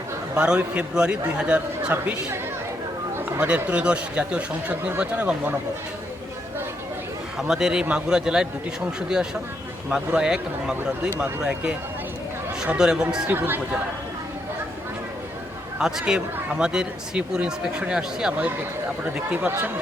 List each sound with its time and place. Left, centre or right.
0.3 s speech: centre
1.9 s speech: right
3.4 s speech: centre
7.3 s speech: centre
13.3 s speech: right
15.8 s speech: centre